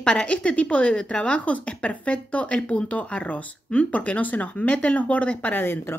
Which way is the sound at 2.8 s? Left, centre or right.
Left.